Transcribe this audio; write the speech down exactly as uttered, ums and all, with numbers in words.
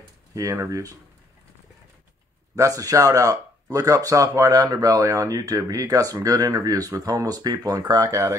He interviews. That's a shout out. Look up Soft White Underbelly on YouTube. He got some good interviews with homeless people and crack addicts.